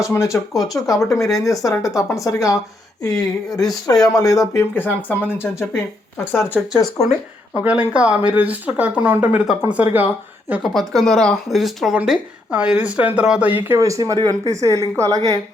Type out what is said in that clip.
అని చెప్పుకోవచ్చు. కాబట్టి మీరు ఏం చేస్తారంటే తప్పనిసరిగా ఈ రిజిస్టర్ అయ్యామా లేదా పిఎం కిసాన్కి సంబంధించి అని చెప్పి ఒకసారి చెక్ చేసుకోండి. ఒకవేళ ఇంకా మీరు రిజిస్టర్ కాకుండా ఉంటే మీరు తప్పనిసరిగా ఈ యొక్క పథకం ద్వారా రిజిస్టర్ అవ్వండి. ఈ రిజిస్టర్ అయిన తర్వాత ఈకేవైసీ మరియు ఎన్పిసిఐ లింకు అలాగే.